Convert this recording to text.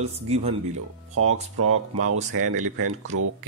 Given below: fox, frog, mouse, hen, elephant, crow,